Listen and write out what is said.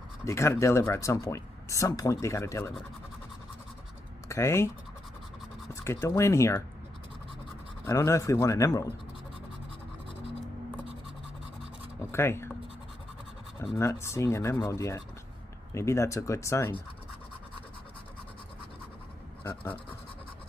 They got to deliver at some point. At some point, they got to deliver. Okay. Let's get the win here. I don't know if we want an emerald. Okay. I'm not seeing an emerald yet. Maybe that's a good sign. Uh-uh.